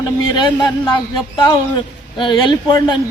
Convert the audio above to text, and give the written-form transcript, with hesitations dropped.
మీరేందని నాకు చెప్తా వెళ్ళిపోండి అని.